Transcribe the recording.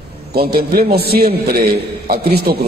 Contemplemos siempre a Cristo.